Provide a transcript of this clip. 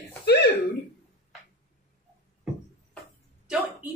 Food! Don't eat.